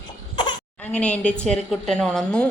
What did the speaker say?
അങ്ങനെ എന്റെ ചെറുക്കുട്ടൻ ഉണർന്നു.